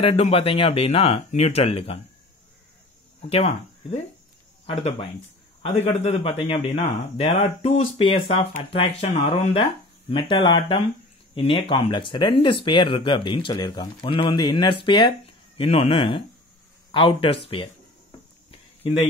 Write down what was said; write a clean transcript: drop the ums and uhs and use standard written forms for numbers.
ரெட்டும் பார்த்தீங்க அப்படின்னா neutral ligand. ஓகேவா? இது அடுத்த பாயிண்ட்ஸ். அதுக்கு அடுத்தது பார்த்தீங்க அப்படின்னா there are two spheres of attraction around the metal atom in a complex. ரெண்டு ஸ்பியர் இருக்கு அப்படின்னு சொல்லியிருக்காங்க. ஒன்று வந்து இன்னர் ஸ்பியர், இன்னொன்று அவுட்டர் ஸ்பியர். இந்த